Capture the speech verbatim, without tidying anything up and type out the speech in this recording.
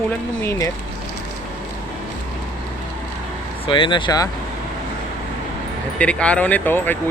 Ulan luminit. So ayan na siya. Tirik araw nito kay Kuya.